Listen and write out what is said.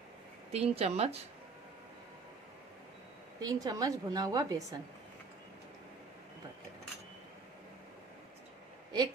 3 चम्मच भुना हुआ बेसन, 1।